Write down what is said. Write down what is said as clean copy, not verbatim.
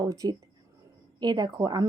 উচিত। এ দেখো, আমি।